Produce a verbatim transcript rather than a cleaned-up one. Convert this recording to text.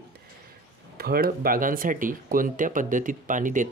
फळबागांसाठी कोणत्या पद्धतीने पाणी देतात?